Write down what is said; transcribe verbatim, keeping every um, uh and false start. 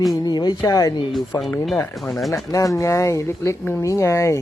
นี่นี่ไม่ใช่นี่อยู่ฝั่งนี้น่ะ ฝั่งนั้นน่ะนั่นไง เล็กๆนึงนี้ไง